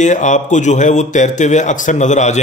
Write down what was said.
आपको जो है वो तैरते हुए अक्सर नजर आ जाए।